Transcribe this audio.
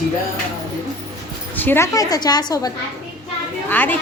शिरा खायचा चहा सोबत आधी.